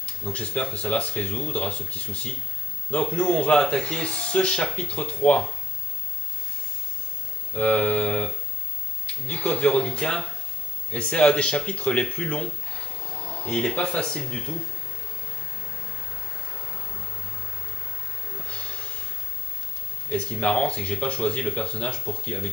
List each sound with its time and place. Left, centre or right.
0.0 s speech: left
7.5 s speech: left
13.5 s speech: centre
18.5 s a sound: left
20.3 s speech: left